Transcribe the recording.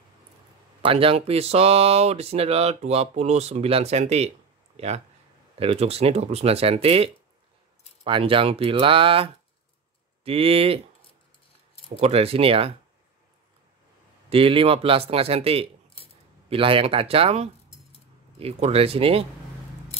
Panjang pisau di sini adalah 29 cm ya. Dari ujung sini 29 cm. Panjang bilah diukur dari sini ya, di 15,5 cm. Bilah yang tajam ukur dari sini.